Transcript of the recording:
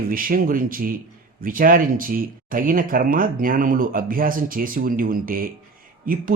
విషయం గురించి విచారించి తగిన కర్మ జ్ఞానములు అభ్యాసం చేసి ఉండి ఉంటే ఇప్పుడు.